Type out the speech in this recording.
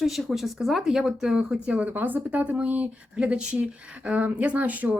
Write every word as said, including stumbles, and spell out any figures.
Що ще хочу сказати? Я от е, хотіла вас запитати, мої глядачі. Е, Я знаю, що